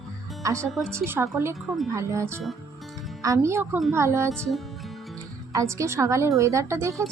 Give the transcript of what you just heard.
আশা করছি সকলে খুব ভালো আছো। আমিও খুব ভালো আছি। আজকে সকালের ওয়েদারটা দেখেছ?